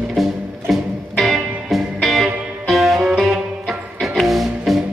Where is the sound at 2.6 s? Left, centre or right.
Centre.